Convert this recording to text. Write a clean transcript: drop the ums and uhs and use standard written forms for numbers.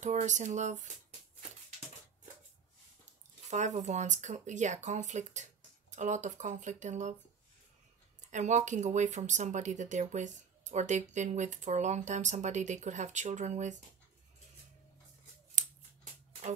Taurus in love. Five of Wands, yeah, conflict. A lot of conflict in love. And walking away from somebody that they're with or they've been with for a long time, somebody they could have children with.